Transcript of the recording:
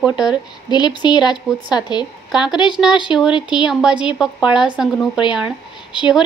Reporter Dilipsinh Rajput સાથે. કાંકરેજના શિહોરીથી અંબાજી પગપાળા સંઘનું પ્રયાણ. શિહોરી.